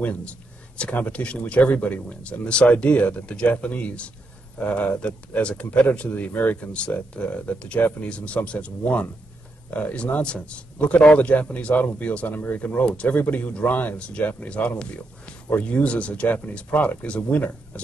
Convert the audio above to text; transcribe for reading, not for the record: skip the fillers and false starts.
Wins. It's a competition in which everybody wins. And this idea that the Japanese, that as a competitor to the Americans, that the Japanese in some sense won, is nonsense. Look at all the Japanese automobiles on American roads. Everybody who drives a Japanese automobile or uses a Japanese product is a winner.